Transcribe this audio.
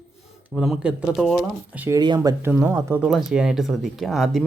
അപ്പോൾ നമുക്ക് എത്രത്തോളം ഷെയ്ഡ് ചെയ്യാൻ പറ്റുന്നോ അത്രത്തോളം ചെയ്യാനായിട്ട് ശ്രദ്ധിക്കുക. ആദ്യമേ.